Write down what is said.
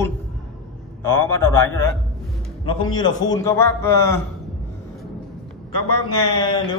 Đó, bắt đầu đánh rồi đấy. Nó không như là full các bác nghe nếu.